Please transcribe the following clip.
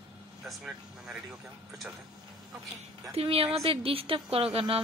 10 minute में मैं ready हो गया हूँ, फिर चलते हैं। ओके। তুমি আমাদের ডিস্টার্ব করো কেন?